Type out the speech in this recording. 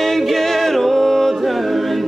Get older.